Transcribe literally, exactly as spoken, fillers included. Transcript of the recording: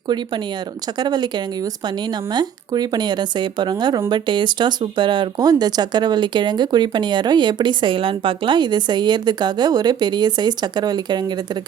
குழிப்பணியாரம். சக்கரவள்ளி கிழங்கு யூஸ் பண்ணி நம்ம குழிப்பணியாரம் செய்ய போகிறோங்க. ரொம்ப டேஸ்ட்டாக சூப்பராக இருக்கும். இந்த சக்கரவள்ளி கிழங்கு குழிப்பணியாரம் எப்படி செய்யலான்னு பார்க்கலாம். இது செய்யறதுக்காக ஒரு பெரிய சைஸ் சக்கரவள்ளி கிழங்கு எடுத்திருக்கேன்.